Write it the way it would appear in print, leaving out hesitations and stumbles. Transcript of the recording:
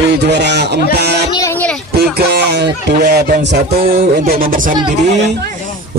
Juara 4, 3, 2, dan 1 untuk mempersiapkan diri.